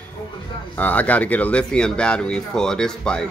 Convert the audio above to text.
I got to get a lithium battery for this bike.